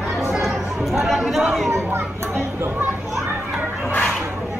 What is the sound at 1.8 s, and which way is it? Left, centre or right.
Children playing, right.